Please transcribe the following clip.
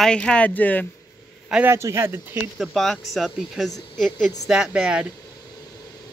I've actually had to tape the box up because it's that bad.